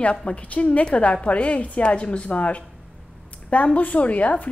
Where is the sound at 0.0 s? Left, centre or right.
Left.